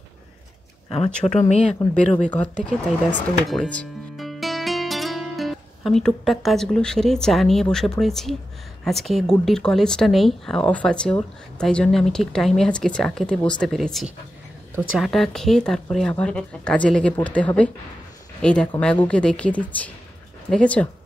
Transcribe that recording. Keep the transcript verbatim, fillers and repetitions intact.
আমার ছোট মেয়ে এখন বেরোবে ঘর থেকে, তাই ব্যস্ত হয়ে পড়েছে। আমি টুকটাক কাজগুলো সেরে চা নিয়ে বসে পড়েছি। আজকে গুড্ডির কলেজটা নেই, অফ আছে ওর, তাই জন্য আমি ঠিক টাইমে আজকে চা খেতে বসতে পেরেছি। তো চাটা খেয়ে তারপরে আবার কাজে লেগে পড়তে হবে। এই দেখো ম্যাগুকে দেখিয়ে দিচ্ছি, দেখেছো?